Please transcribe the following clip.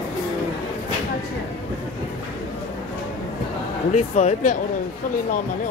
Kuv li fawm ib pliag ua koj li los mas li.